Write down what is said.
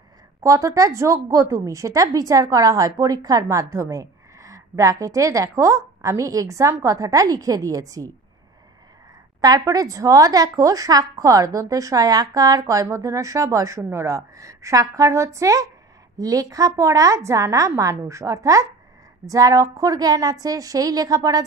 কতটা যোগ্য তুমি সেটা বিচার করা হয় পরীক্ষার মাধ্যমে। ব্র্যাকেটে দেখো আমি এক্সাম কথাটা লিখে দিয়েছি। তারপরে ঝ দেখো স্বাক্ষর, দন্তের শয় আকার, কয় মধ্যনস্য বয়শূন্য র। স্বাক্ষর হচ্ছে লেখাপড়া জানা মানুষ, অর্থাৎ যার অক্ষর জ্ঞান আছে সেই লেখাপড়া।